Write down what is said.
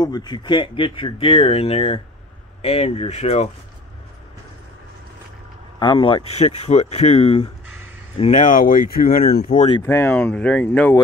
But you can't get your gear in there and yourself. I'm like 6'2", and now I weigh 240 pounds. There ain't no way.